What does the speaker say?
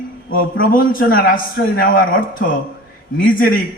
ও প্রবঞ্চনার আশ্রয় নেওয়ার অর্থ নিজেরই।